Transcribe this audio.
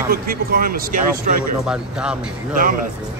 People call him a scary striker. I don't care what nobody dominant. You heard what I said.